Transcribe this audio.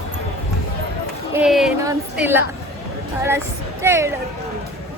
ಏನು ಅನಿಸ್ತಿಲ್ಲ, ಅಷ್ಟೇ ಹೇಳೋದು.